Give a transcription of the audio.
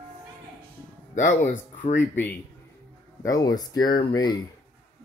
That one's creepy. That one scared me.